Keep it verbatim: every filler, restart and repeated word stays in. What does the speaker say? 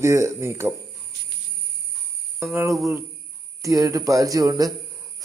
നീക്കം. ഞങ്ങൾ വൃത്തിയായിട്ട് പാലിച്ചുകൊണ്ട്.